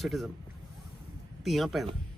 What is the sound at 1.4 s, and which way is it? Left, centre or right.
Speech, centre.